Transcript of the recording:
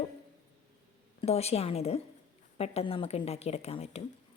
ദോശയാണിത്. പെട്ടെന്ന് നമുക്ക് ഉണ്ടാക്കിയെടുക്കാൻ പറ്റും.